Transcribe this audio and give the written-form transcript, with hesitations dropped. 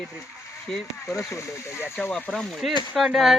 Drip हे परत सोडलं होतं. याच्या वापरामुळे 30 कांड्या.